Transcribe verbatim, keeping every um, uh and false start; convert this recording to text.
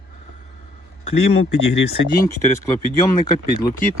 Кліму, підігрів сидінь, чотири склопідйомника, підлокітник.